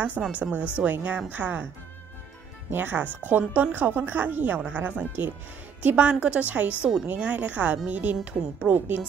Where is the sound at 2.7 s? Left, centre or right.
Right.